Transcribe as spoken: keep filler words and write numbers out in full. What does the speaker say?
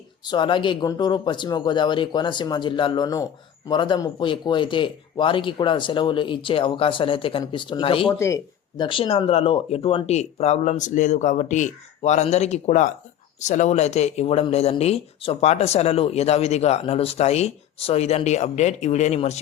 So అలాగే గుంటూరు, పశ్చిమ గోదావరి, కోనసీమ జిల్లాల్లోనూ వరద ముప్పు ఎక్కువైతే వారికి కూడా సెలవులు ఇచ్చే అవకాశాలు అయితే కనిపిస్తున్నాయి. ఇకపోతే దక్షిణాంధ్రలో ఎటువంటి ప్రాబ్లమ్స్ లేదు కాబట్టి వారందరికీ కూడా సెలవులు అయితే ఇవ్వడం లేదండి. సో పాఠశాలలు యథావిధిగా నడుస్తాయి. సో ఇదండి అప్డేట్. ఈ వీడియోని మర్చి.